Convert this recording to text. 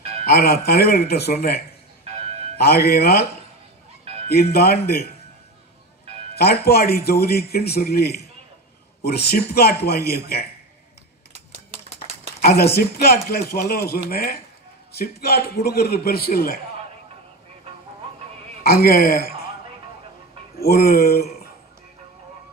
ஆனால் தலைவர்கிட்ட சொன்னேன், ஆகையினால் இந்த ஆண்டு காட்பாடி தொகுதிக்குன்னு சொல்லி ஒரு சிப்காட் வாங்கியிருக்கேன். அந்த சிப்காட்டில் சொல்ல சொன்னேன், சிப்காட் கொடுக்கறது பெருசு இல்லை, அங்க ஒரு